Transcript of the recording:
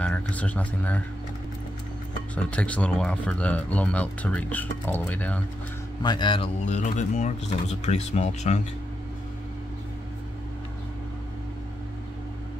Matter because there's nothing there. So it takes a little while for the LoMelt to reach all the way down. Might add a little bit more because that was a pretty small chunk.